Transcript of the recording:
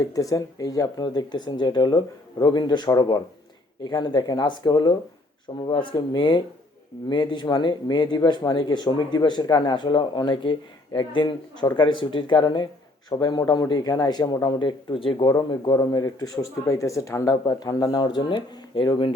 দেখতেছেন, এই যে আপনারা দেখতেছেন যে এটা হলো রবীন্দ্র সরোবর। এখানে দেখেন আজকে হলো সম্ভবত আজকে মে দিবস, মানে মে দিবস মানে কি শ্রমিক দিবসের কারণে আসলে অনেকে একদিন সরকারি ছুটির কারণে সবাই মোটামুটি এখানে এসে মোটামুটি একটু যে গরম, এই গরমের একটু স্বস্তি পাইতেছে, ঠান্ডা ঠান্ডা নেওয়ার জন্যে এই রবীন্দ্র।